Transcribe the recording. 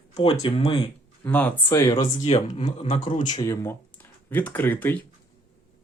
Потім ми на цей роз'єм накручуємо відкритий.